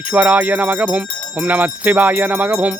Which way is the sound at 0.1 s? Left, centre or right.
Right.